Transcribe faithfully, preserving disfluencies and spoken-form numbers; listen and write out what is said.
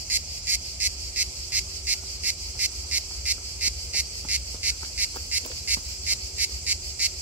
(no speech)